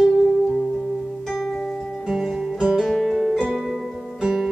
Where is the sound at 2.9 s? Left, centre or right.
Centre.